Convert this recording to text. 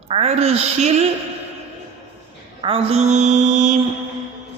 அர்ஷில் அலீம்.